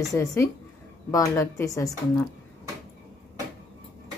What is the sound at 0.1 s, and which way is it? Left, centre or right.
A woman's voice, centre.